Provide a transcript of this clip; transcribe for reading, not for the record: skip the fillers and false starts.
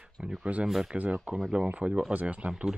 Mondjuk az ember keze akkor meg le van fagyva, azért nem tud.